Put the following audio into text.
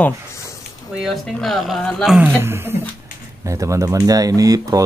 Nah teman-temannya, ini